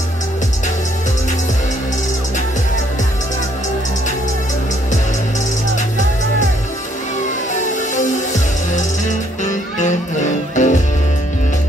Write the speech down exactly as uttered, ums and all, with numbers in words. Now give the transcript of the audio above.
(no speech)